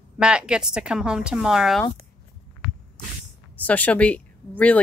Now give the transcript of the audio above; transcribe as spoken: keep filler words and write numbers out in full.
Matt gets to come home tomorrow, so she'll be really